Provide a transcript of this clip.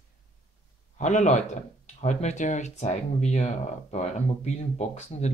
Hallo Leute, heute möchte ich euch zeigen, wie ihr bei euren mobilen Boxen den